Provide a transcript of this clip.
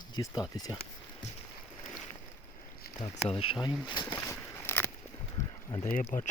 Дістатися. Так, залишаємо. А де я бачу?